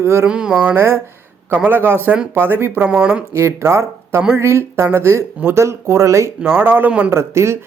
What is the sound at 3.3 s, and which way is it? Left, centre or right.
Speech, right.